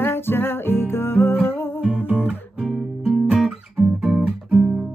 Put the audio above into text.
叫一个。